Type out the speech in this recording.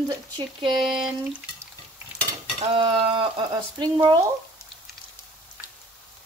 Chicken spring roll.